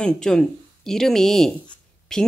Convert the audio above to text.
좀 이름이.